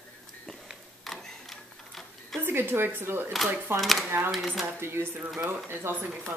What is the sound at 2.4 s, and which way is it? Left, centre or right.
Speech, right.